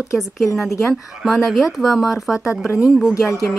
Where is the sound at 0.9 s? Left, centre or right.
Centre.